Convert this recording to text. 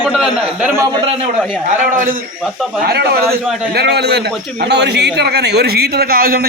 തന്നെ എല്ലാരും പാവപ്പെട്ട തന്നെ ഇവിടെ. ആരാ ഇവിടെ വലുത്? ആരാ ഇവിടെ വലുത്? എല്ലാവരും വലുത് തന്നെ. അണ്ണാ, ഒരു ഷീറ്റ് ഇറക്കാനേ, ഒരു ഷീറ്റ് ഇറക്കാൻ ആവശ്യമുണ്ടെങ്കിൽ.